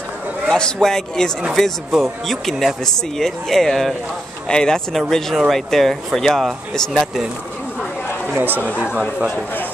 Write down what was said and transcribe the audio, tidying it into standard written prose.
My swag is invisible. You can never see it. Yeah. Hey, that's an original right there for y'all. It's nothing. You know some of these motherfuckers.